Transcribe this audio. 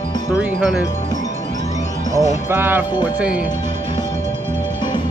300 on 514.